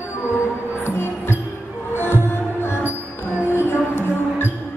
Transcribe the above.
สิบ ไปยกยก